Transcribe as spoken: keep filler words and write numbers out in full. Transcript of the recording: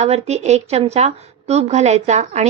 यावरती एक चमचा तूप घालायचा आणि.